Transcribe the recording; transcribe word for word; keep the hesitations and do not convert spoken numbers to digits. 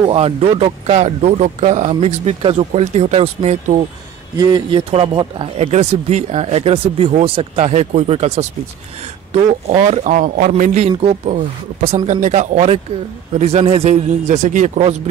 दो डॉग का दो डॉग का मिक्स ब्रीड का जो क्वालिटी होता है उसमें तो ये ये थोड़ा बहुत एग्रेसिव भी एग्रेसिव भी हो सकता है कोई कोई कल्चर स्पीच। तो और और मेनली इनको पसंद करने का और एक रीज़न है, जैसे कि ये क्रॉस।